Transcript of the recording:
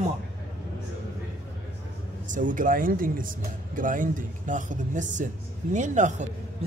نسوي grinding، اسمها grinding. ناخذ من السن، منين ناخذ؟ من.